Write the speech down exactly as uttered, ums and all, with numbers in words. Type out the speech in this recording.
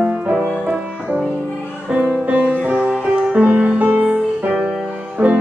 Over here.